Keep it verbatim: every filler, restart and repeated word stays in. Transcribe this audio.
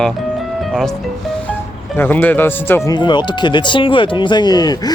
알았어. 야, 근데 나 진짜 궁금해. 어떻게 내 친구의 동생이.